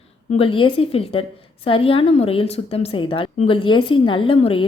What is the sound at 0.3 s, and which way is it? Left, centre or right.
A woman's voice, left.